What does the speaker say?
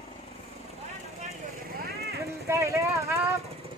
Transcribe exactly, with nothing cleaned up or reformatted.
ขึ้นได้แล้วครับ